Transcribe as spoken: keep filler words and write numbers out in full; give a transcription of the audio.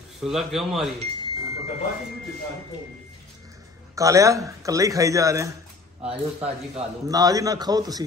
सुलह क्यों मारी? कालिया कल्ले ही खाई जा रहे हैं। आ जाओ उस्ताद जी, खा लो। ना जी ना, खाओ तुसी।